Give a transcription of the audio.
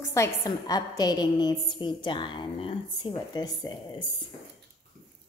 Looks like some updating needs to be done. Let's see what this is.